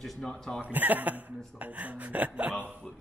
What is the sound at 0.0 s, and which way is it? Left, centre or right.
Speech, centre.